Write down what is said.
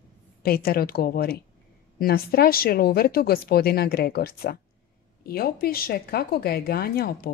Petar odgovori: Na strašilo u vrtu gospodina Gregorca. I opiše kako ga je ganjao po